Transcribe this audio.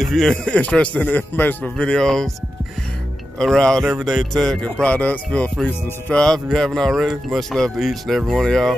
If you're interested in informational videos around everyday tech and products, feel free to subscribe if you haven't already. Much love to each and every one of y'all.